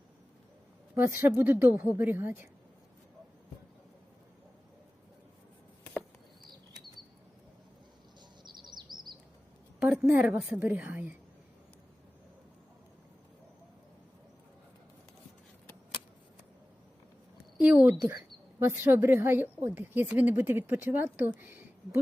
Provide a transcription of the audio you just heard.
Вас ще будуть довго оберігати. Партнер вас оберігає. І отдых. Вас ще оберігає отдых. Якщо ви не будете відпочивати, то